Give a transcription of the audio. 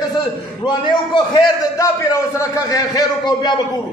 روانه وکړو، خیر دی، دا پیره ورسره خیر وکړو، بیا به ګورو.